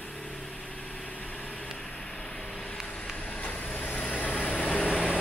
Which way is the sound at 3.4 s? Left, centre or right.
Left.